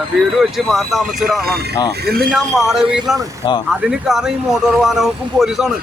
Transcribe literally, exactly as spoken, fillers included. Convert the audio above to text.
വീട് വെച്ച് മാറി താമസിച്ച ഒരാളാണ്. ആ. ഇന്ന് ഞാൻ വാടക വീട്ടിലാണ്. ആ. അതിന് കാരണം ഈ മോട്ടോർ വാഹന വകുപ്പും പോലീസാണ്.